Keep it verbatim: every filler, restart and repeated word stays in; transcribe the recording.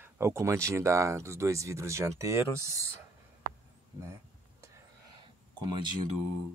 Olha o comandinho da, dos dois vidros dianteiros, né? Comandinho do